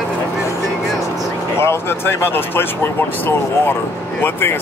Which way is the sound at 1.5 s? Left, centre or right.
Left.